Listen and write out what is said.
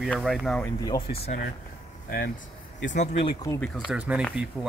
We are right now in the office center, and it's not really cool because there's many people.